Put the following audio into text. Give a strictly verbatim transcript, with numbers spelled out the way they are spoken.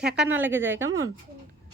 ঠেকা না লেগে যায়, কেমন?